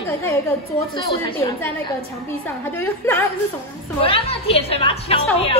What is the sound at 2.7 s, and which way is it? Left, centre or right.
Speech, centre.